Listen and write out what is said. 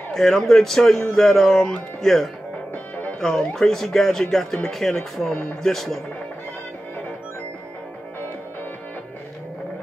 And I'm going to tell you that, Crazy Gadget got the mechanic from this level.